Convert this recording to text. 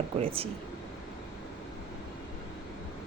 করেছি।